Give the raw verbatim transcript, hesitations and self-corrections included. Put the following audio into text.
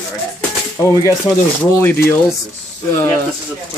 Oh, and we got some of those rolly deals. Uh, Yeah, this is a.